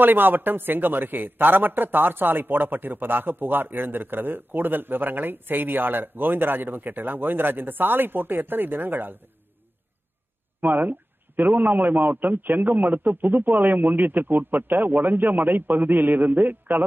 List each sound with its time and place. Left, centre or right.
0.0 s a man's voice: right
10.6 s a man's voice: right